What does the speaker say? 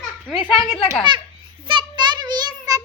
मी सांगितलं का? 70 20.